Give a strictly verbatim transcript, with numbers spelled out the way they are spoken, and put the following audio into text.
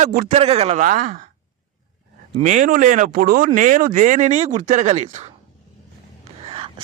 గుర్తెరగగలదా? మేను లేనప్పుడు నేను దేనిని గుర్తెరగలేదు.